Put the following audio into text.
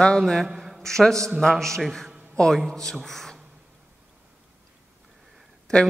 Przez naszych ojców. Tę